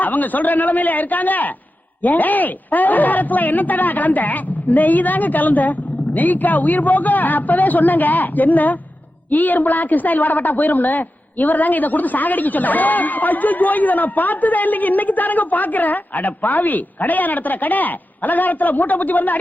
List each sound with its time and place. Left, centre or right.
0.0 s a woman's voice: left